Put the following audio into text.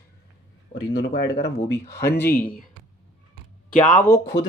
और इन दोनों को ऐड करा वो भी, हाँ जी। क्या वो खुद